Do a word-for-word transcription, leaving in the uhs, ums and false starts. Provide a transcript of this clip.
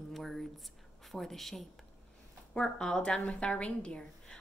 Words for the shape. We're all done with our reindeer.